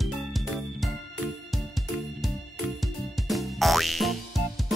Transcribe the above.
(no speech)